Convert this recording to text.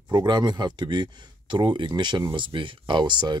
Programming have to be true, ignition must be outside.